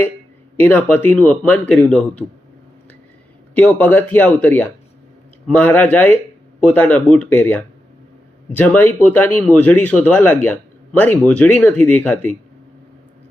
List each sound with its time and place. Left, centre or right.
0.5 s speech: centre
3.5 s speech: centre